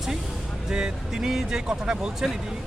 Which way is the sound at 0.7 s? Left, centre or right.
Centre.